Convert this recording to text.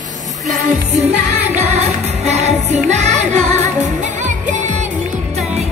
集まろう集まろう。お腹いっぱい。